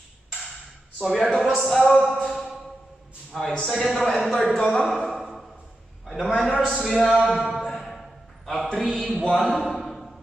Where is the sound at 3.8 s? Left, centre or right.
Centre.